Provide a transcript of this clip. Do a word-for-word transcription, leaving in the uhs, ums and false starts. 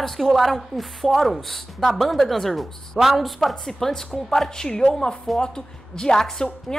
Que rolaram em fóruns da banda Guns N' Roses. Lá, um dos participantes compartilhou uma foto de Axl em